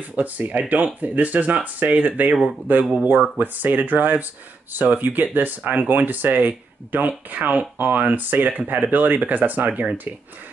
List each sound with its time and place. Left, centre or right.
0.1 s speech: right